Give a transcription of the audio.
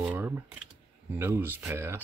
Orb, Nosepass.